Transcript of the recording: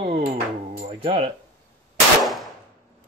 Oh, I got it.